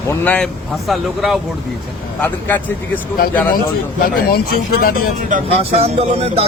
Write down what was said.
বন্যায় ভাষা লোকরাও ভোট দিয়েছেন, তাদের কাছে জিজ্ঞেস করুন যারা কালকে মঞ্চে উঠে দাঁড়িয়ে আছে। ভাষা আন্দোলনের।